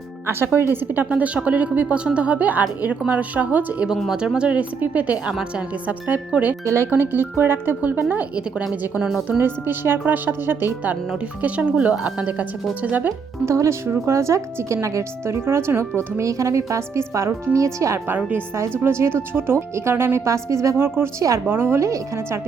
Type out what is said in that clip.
আশা করি রেসিপিটা আপনাদের সকলেরই খুবই পছন্দ হবে। আর এরকম আরও সহজ এবং মজার মজার রেসিপি পেতে আমার চ্যানেলটি সাবস্ক্রাইব করে বেল আইকনে ক্লিক করে রাখতে ভুলবেন না। এতে করে আমি যে কোনো নতুন রেসিপি শেয়ার করার সাথে সাথেই তার নোটিফিকেশনগুলো আপনাদের কাছে পৌঁছে যাবে। তাহলে শুরু করা যাক। চিকেন নাগেটস তৈরি করার জন্য প্রথমেই এখানে আমি 5 পিস পাউরুটি নিয়েছি। আর পাউরুটির সাইজগুলো যেহেতু ছোট, এই কারণে আমি 5 পিস ব্যবহার করছি, আর বড় হলে এখানে 4।